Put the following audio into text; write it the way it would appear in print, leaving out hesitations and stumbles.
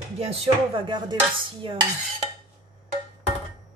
Bien sûr, on va garder aussi.